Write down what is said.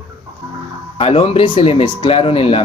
Al hombre se le mezclaron en la